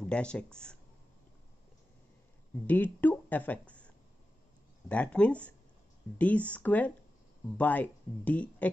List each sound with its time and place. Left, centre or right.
0.0 s speech: centre
2.6 s speech: centre